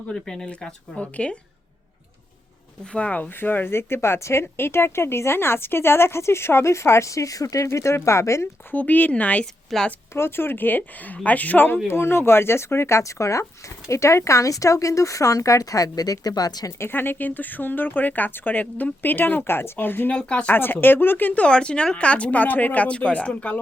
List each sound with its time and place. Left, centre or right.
0.1 s speech: centre
0.9 s a woman's voice: left
2.9 s speech: left
3.7 s a woman's voice: left
8.0 s speech: left
8.7 s speech: left
9.7 s a woman's voice: centre
10.2 s speech: left
11.9 s a woman's voice: left
13.8 s speech: left
16.9 s speech: left
20.1 s a woman's voice: left
20.5 s speech: left
21.3 s a woman's voice: left